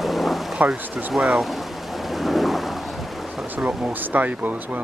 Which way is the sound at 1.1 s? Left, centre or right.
Centre.